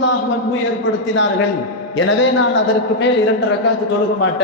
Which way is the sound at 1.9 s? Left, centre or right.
Left.